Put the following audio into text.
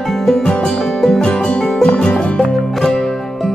(no speech)